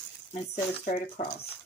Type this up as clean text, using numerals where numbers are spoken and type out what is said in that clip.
instead of straight across.